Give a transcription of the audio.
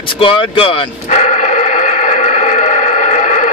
Squad gone.